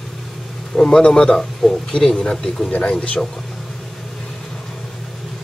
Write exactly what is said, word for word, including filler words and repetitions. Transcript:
まだまだこう綺麗になっていくんじゃないんでしょうか。